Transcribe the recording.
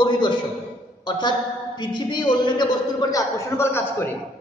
অভিকর্ষ। অর্থাৎ পৃথিবী অন্য একটা বস্তুর উপর যে আকর্ষণ বল কাজ করে,